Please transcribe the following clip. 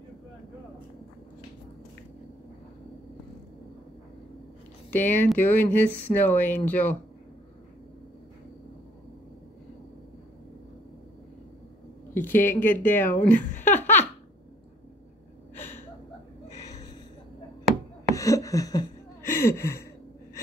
Dan doing his snow angel. He can't get down.